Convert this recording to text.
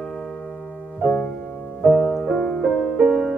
(no speech)